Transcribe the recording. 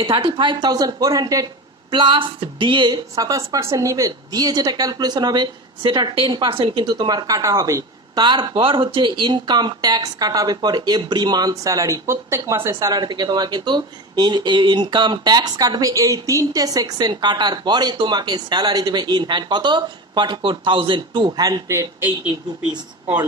35,400 plus DA 27% নিবে, দিয়ে যেটা ক্যালকুলেশন হবে সেটা 10% কিন্তু তোমার কাটা হবে। তারপর হচ্ছে ইনকাম ট্যাক্স কাটাবে for every month salary, প্রত্যেক মাসের স্যালারি থেকে তোমার কিন্তু ইনকাম ট্যাক্স কাটবে। এই তিনটে সেকশন কাটার পরে তোমাকে স্যালারি দেবে ইন হ্যান্ড কত? 44,280 rupees।